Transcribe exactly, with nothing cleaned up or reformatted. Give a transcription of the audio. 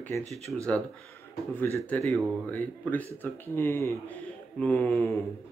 Que a gente tinha usado no vídeo anterior. Aí por isso eu tô aqui no.